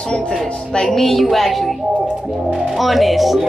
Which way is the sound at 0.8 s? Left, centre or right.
Centre.